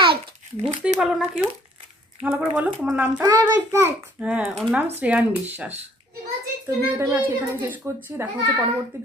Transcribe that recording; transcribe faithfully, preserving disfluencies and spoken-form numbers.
বুঝতেই পারলো না কেউ, ভালো করে বলো তোমার নামটা। হ্যাঁ, ওর নাম শ্রেয়ান বিশ্বাস। তো ভিডিওটা আমি আজকে এখানে শেষ করছি, দেখা হচ্ছে পরবর্তী।